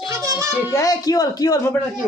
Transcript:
কি হ'ল, কি হ'ল, মোৰ বেটাৰ কি?